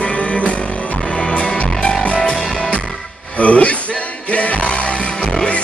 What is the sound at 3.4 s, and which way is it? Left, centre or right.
Music, left.